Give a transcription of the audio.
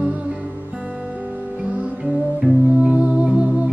바라보며.